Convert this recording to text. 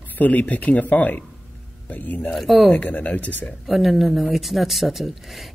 Fully picking a fight, but you know they're going to notice it. Oh, no, no, no, it's not subtle.